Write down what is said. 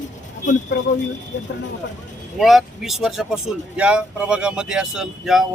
आपण प्रभावी यंत्रणा वापर. मुळात 20 वर्षापासून या प्रभागामध्ये असेल, या.